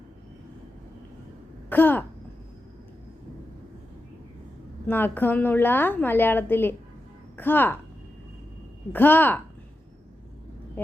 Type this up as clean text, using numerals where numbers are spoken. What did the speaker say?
ഖ. നഖം എന്നുള്ള മലയാളത്തിൽ ഖ. ഘ.